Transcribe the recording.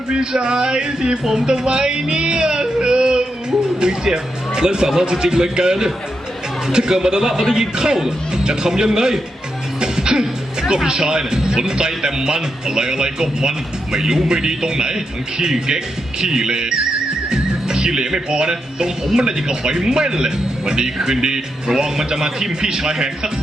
พี่ชายทีผมทำไมเนี่ยเอออุ้ยเจ็บ ไร้สาระจริงๆเลยแกเนี่ย ถ้าเกิดมาดาระมาได้ยินเข้าล่ะจะทำยังไง ก็พี่ชายเนี่ยสนใจแต่มันอะไรอะไรก็มัน ไม่รู้ไม่ดีตรงไหน ทั้งขี้เก๊กขี้เล ขี้เหร่ไม่พอนะทรงผมมันน่ะยิ่งกับหอยเม่นเลย วันดีคืนดี ระวังมันจะมาทิ่มพี่ชายแหกสัก